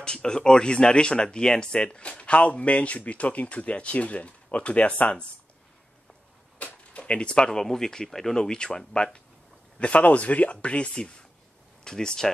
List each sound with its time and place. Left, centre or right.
0.0 s speech: left
6.6 s speech: left
9.8 s speech: left; by 12.3 s centre